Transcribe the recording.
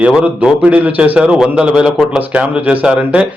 ఎవరు దోపిడీలు చేశారు, వందల వేల కోట్ల స్కామ్లు చేశారంటే.